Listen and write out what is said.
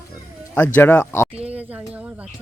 আর যারা দিয়ে গেছে, আমি আমার বাচ্চা।